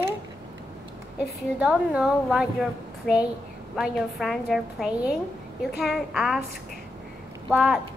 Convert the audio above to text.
If you don't know what your friends are playing, you can ask what.